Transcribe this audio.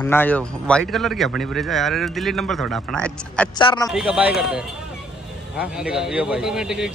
ना यो white colour की अपनी ब्रेजा यार, दिल्ली नंबर थोड़ा अपना HR number. ठीक है, बाय करते हैं। हाँ निकल लियो भाई।